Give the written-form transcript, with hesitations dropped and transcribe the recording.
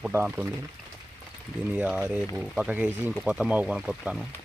పుట్ట అంటుంది. దీన్ని రేపు పక్కకేసి ఇంకో కొత్త మావు కొనుక్కొస్తాను.